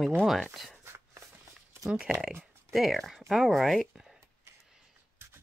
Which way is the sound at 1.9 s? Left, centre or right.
Centre.